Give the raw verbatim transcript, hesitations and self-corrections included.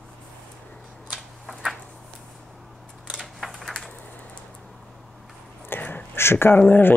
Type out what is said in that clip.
Шикарная женщина.